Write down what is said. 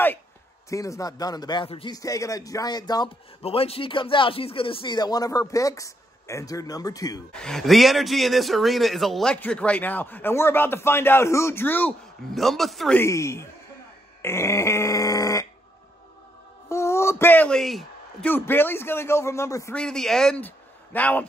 Right. Tina's not done in the bathroom. She's taking a giant dump, but when she comes out, she's going to see that one of her picks entered number 2. The energy in this arena is electric right now, and we're about to find out who drew number 3. Oh, Bayley. Dude, Bayley's going to go from number 3 to the end. Now I'm